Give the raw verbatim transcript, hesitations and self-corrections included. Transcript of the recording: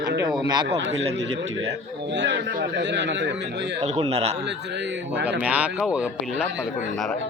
అంటే ఒక మేక ఒక పిల్ల ఎంత చెప్తివే? పదకొండున్నర. ఒక మేక ఒక పిల్ల పదకొండున్నర.